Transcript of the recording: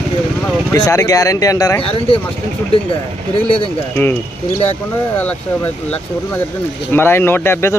ఈసారి గ్యారంటీ అంటారా? Guarantee must and should, ఇంకా తిరగలేదు, ఇంకా తిరిగి లేకుండా 1,00,000 ఓట్ల మెజార్టీ నెగ్గారు. మరి ఆయన 170.